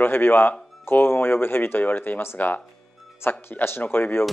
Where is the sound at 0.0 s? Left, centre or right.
Left.